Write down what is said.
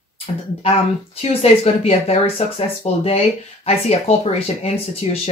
Tuesday is going to be a very successful day. I see a corporation institution.